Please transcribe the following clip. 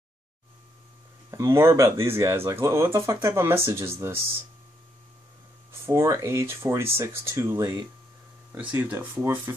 And more about these guys, like, what the fuck type of message is this? 4H46 too late. Received at 4:50.